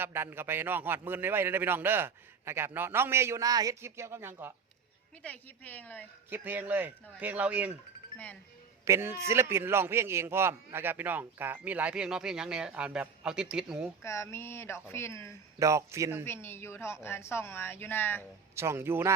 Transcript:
ครับ ดันเข้าไปให้น้องฮอดหมื่นไวๆเด้อพี่น้องเด้อนะครับเนาะ น้องเมย์อยู่นาเฮ็ดคลิปเกี่ยวกับหยังเกาะ ມີແຕ່ຄລິບເພງເລີຍ. คลิปเพลงเลย โดย เพลงเราเอง ແມ່ນ. เป็นศิลปินร้องเพลงเองพร้อมนะครับพี่น้อง กะมีหลายเพลงเนาะ เพลงหยังแน่ อ่านแบบเอาติดๆ หู ກໍມີດອກຝິ່ນ. ดอกฝิ่น ດອກຝິ່ນນີ້ຢູ່ຊ່ອງຢູ່ນາ. ช่องอยู่นา